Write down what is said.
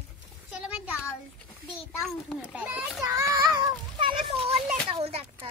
चलो मैं डाल देता हूँ तुम्हें पहले। मैं पहले मोड़ लेता हूँ।